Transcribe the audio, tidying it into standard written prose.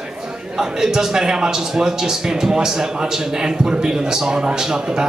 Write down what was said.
It doesn't matter how much it's worth, just spend twice that much and put a bid in the silent auction up the back.